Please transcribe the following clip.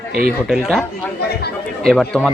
এই হোটেলটা। এবার তোমাদের।